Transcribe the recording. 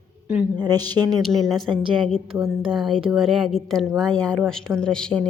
Rush ಏನಿರಲಿಲ್ಲ, ಸಂಜೆ ಆಗಿತ್ತು, ಒಂದು 5:30 ಆಗಿತ್ತಲ್ವ, ಯಾರೂ ಅಷ್ಟೊಂದು ರಶ್ ಏನು.